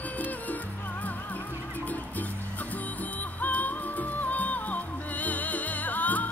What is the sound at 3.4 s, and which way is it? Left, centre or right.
Music, left.